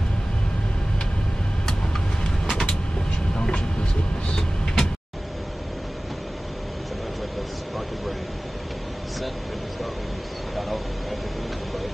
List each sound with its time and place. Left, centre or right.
2.5 s vehicle: centre
10.5 s vehicle: centre